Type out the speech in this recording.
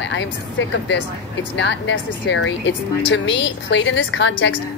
I am sick of this. It's not necessary. It's, to me, played in this context,